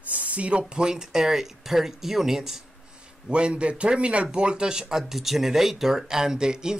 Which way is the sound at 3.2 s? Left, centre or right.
Right.